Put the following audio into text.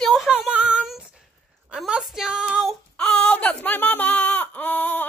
You humans! I missed you! Oh, that's my mama! Oh,